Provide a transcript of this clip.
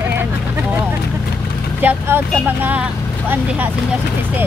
Oh. Shout out sa mga kuan diha, senior citizen.